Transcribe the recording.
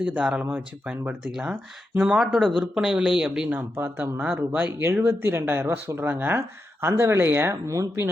தாராளமாக வச்சு பயன்படுத்திக்கலாம். இந்த மாட்டோட விற்பனை விலை அப்படின்னு நாம் பார்த்தோம்னா ரூபாய் 72,000 ரூபா சொல்கிறாங்க. அந்த விலையை முன்பின்.